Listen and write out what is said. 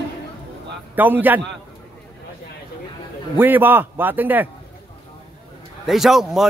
Công Danh, Quy Bo và Tiến Đen. Tỷ số.